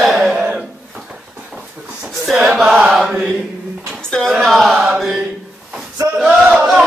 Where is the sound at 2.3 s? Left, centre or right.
Centre.